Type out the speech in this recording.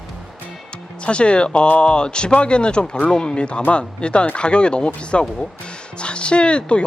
사실 쥐박에는 좀 별로입니다만 일단 가격이 너무 비싸고, 사실 또